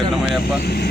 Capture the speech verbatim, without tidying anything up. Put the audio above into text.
శరణమయ్యప్ప.